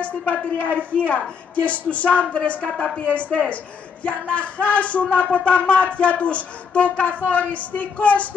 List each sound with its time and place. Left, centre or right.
0.0 s speech: left